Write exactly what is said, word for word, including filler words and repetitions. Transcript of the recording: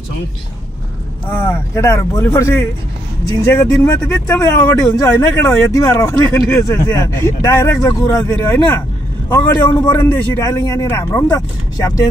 केटाहरू भोलि पर्सि झिन्सेको दिनमा त बिचमै अगाडि हुन्छ होइन केटा, यो तिमीहरू भनेको नि डाइरेक्ट छ कुरा फेरि होइन, अगाडि आउनु पऱ्यो नि त यसरी। अहिले यहाँनिर हाम्रो पनि त स्याप्ते।